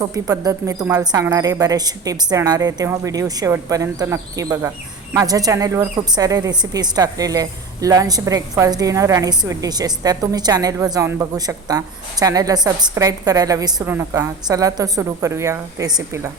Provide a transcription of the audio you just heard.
सोपी पद्धत मी तुम्हाला सांगणार आहे, बऱ्याचशा टिप्स देणार आहे, तेव्हा व्हिडिओ शेवटपर्यंत नक्की बघा. माझ्या चॅनेलवर खूप सारे रेसिपीज टाकलेले आहे, lunch, breakfast, dinner आणि स्वीट डिशेस. त्या तुम्ही चॅनेलवर जाऊन बघू शकता. चॅनेलला सबस्क्राईब करायला विसरू नका. चला तर सुरू करूया रेसिपीला.